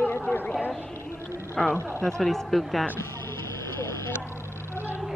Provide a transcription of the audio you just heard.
Oh, that's what he's spooked at.